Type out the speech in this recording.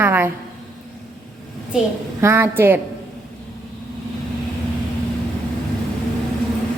อะไร 7 57